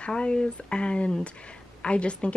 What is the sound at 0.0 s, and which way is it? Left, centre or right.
Speech, left.